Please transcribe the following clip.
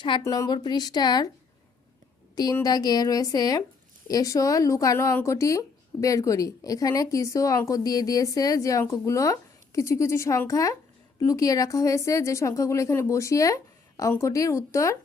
60 নম্বর পৃষ্ঠার 3 দাগে রয়েছে এসো লুকানো অঙ্কটি বের করি। এখানে কিছু অঙ্ক দিয়ে দিয়েছে, যে অঙ্কগুলো কিছু কিছু সংখ্যা লুকিয়ে রাখা হয়েছে, যে সংখ্যাগুলো এখানে বসিয়ে অঙ্কটির উত্তর।